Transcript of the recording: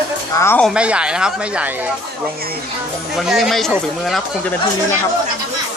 เอาแม่ใหญ่นะครับแม่ใหญ่ลง วันนี้ยังไม่โชว์ฝีมือนะครับคงจะเป็นพรุ่งนี้นะครับ